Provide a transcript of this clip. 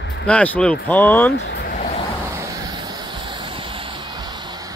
Nice little pond.